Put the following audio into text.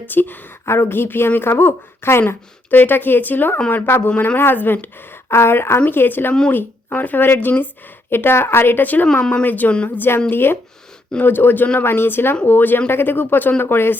যাচ্ছি, আরও ঘি ফি আমি খাবো, খায় না। তো এটা খেয়েছিল আমার বাবু, মানে আমার হাজব্যান্ড। আর আমি খেয়েছিলাম মুড়ি, আমার ফেভারিট জিনিস এটা। আর এটা ছিল মাম্মামের জন্য, জ্যাম দিয়ে ওর জন্য বানিয়েছিলাম। ও জ্যামটা খেতে খুব পছন্দ করে।